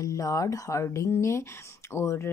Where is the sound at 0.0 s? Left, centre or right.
Left.